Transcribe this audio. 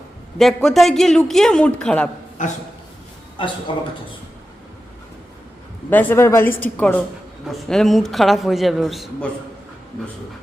দেখ কোথায় গিয়ে লুকিয়ে মুড খারাপ। আসো আসো, আমার কাছে আসো। ব্যাস, এবার বালিশ ঠিক করো, বসো। নাহলে মুড খারাপ হয়ে যাবে ওর। বসো বসো।